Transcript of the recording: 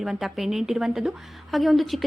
ಇರುವಂಥ ಪೆಂಡೆಂಟ್ ಇರುವಂಥದ್ದು. ಹಾಗೆ ಒಂದು ಚಿಕ್ಕ.